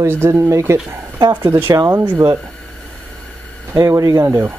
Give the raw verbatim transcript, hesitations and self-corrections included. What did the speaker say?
Didn't make it after the challenge, but hey, what are you gonna do?